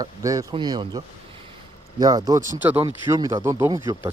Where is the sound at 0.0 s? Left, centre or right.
Centre.